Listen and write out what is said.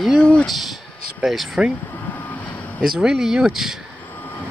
Huge space free. It's really huge.